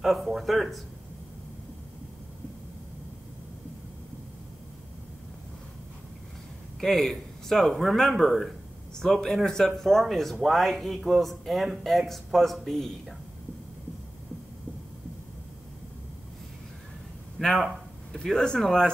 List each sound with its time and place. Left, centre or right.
0.0 s speech: centre
6.8 s speech: centre
17.4 s a sound: centre
18.1 s speech: centre